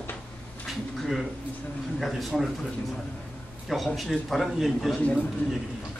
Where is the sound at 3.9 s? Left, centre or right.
Centre.